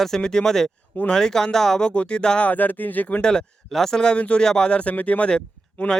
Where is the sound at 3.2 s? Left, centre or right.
Left.